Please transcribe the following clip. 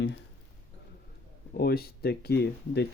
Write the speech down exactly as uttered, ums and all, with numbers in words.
Ось такі.